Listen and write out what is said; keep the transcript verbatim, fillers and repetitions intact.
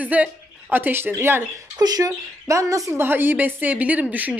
Sizde ateşlenir. Yani kuşu ben nasıl daha iyi besleyebilirim düşüncesi.